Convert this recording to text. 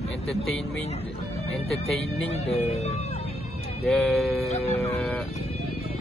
Entertaining the.